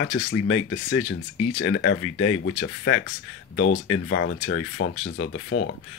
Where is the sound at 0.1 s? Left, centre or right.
Left.